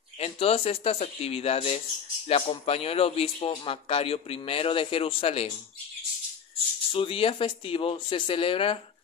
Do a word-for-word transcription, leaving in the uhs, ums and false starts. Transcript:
En todas estas actividades le acompañó el obispo Macario primero de Jerusalén. Su día festivo se celebra.